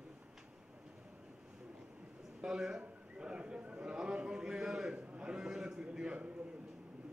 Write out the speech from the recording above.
ఆమె అకౌంట్లో వేయాలి. 60,000 వచ్చింది. దిగా.